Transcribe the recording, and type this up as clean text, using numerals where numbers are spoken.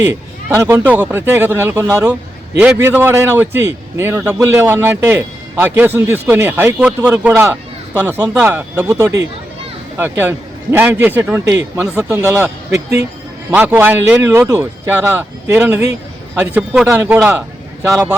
తనకంటూ ఒక ప్రత్యేకత నెలకొన్నారు. ఏ బీదవాడైనా వచ్చి నేను డబ్బులు లేవన్నా అంటే ఆ కేసును తీసుకొని హైకోర్టు వరకు కూడా తన సొంత డబ్బుతోటి న్యాయం చేసేటువంటి మనస్తత్వం గల వ్యక్తి. మాకు ఆయన లేని లోటు చాలా తీరనిది. అది చెప్పుకోవటానికి కూడా చాలా.